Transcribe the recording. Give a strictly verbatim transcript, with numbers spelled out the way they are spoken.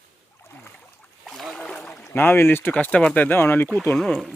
ನಾವಿಲ್ಲಿ ಇಷ್ಟು ಕಷ್ಟ ಪಡ್ತಾ ಇದ್ದೇವೆ, ಅವನಲ್ಲಿ ಕೂತ್ಕೊಂಡು.